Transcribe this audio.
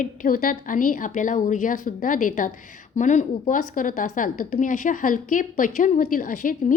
ठेवतात आणि आपल्याला ऊर्जासुद्धा देतात. म्हणून उपवास करत असाल तर तुम्ही असे हलके पचन होतील असे तुम्ही.